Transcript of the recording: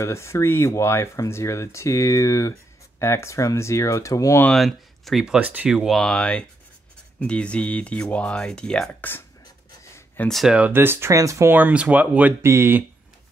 To 3, y from 0 to 2, x from 0 to 1, 3 plus 2y, dz, dy, dx. And so this transforms what would be